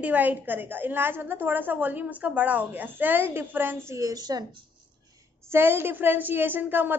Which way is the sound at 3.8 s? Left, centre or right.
Right.